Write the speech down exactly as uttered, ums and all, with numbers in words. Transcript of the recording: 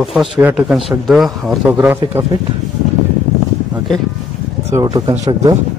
First we have to construct the orthographic of it. Okay, so to construct the